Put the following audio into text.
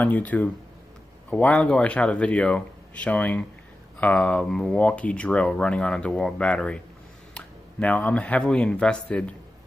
On YouTube. A while ago I shot a video showing a Milwaukee drill running on a DeWalt battery. Now I'm heavily invested.